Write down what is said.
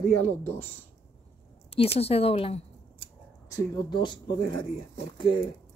Los dos. ¿Y eso se doblan? Sí, los dos lo dejaría, porque.